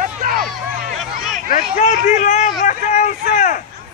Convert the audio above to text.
Let's go, D-Line. Watch the outside.